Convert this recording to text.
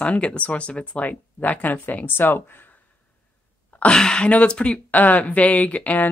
Sun get the source of its light? That kind of thing. So I know that's pretty vague and